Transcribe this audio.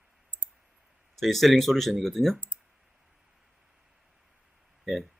저희 셀링 솔루션이거든요. 예.